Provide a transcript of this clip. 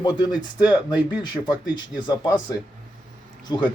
Одиниць. Це найбільші фактичні запаси. Слухайте.